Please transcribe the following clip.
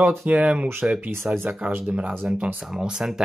Muszę pisać za każdym razem tą samą sentencję.